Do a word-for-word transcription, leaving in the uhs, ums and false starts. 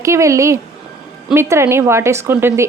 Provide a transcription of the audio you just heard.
వెళ్ళి మిత్రని వాటేసుకుంటుంది.